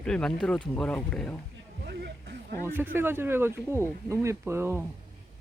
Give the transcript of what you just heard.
만들어 둔 거라고 그래요. 색세 가지로 해가지고 너무 예뻐요.